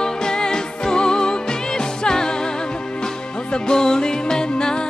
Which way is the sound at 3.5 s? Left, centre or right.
Left.